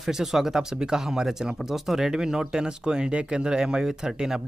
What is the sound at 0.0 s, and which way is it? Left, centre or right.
Speech, centre.